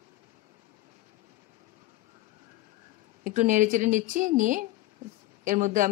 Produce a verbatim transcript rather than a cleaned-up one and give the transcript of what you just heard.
একটু নেড়ে চেড়ে নিচ্ছি, নিয়ে এর মধ্যে আমি।